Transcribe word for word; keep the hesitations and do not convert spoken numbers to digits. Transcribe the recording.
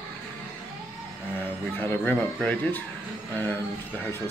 Uh, we've had a room upgraded and the hotel.